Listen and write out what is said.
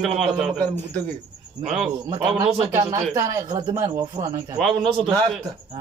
Kale maarata. Kale maku tegayo. Waaba noo soo tashatay. Markaa Naagtaan ay qaladamaan waa furaa naagtaan. Waaba noo soo tashatay. Naagta.